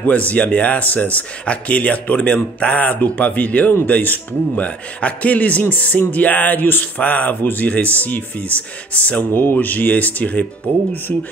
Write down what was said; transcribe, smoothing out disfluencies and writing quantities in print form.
Águas e ameaças, aquele atormentado pavilhão da espuma, aqueles incendiários favos e recifes, são hoje este repouso